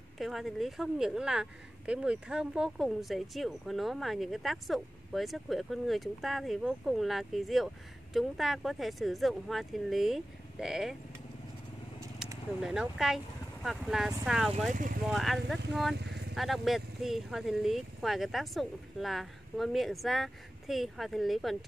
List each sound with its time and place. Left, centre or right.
0.2 s a woman's voice: centre
12.6 s a woman's voice: centre
14.7 s speech: right
15.0 s a woman's voice: centre
16.0 s vehicle: right
16.3 s a woman's voice: centre